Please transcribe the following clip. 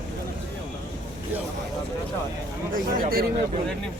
இது தெரியுமே.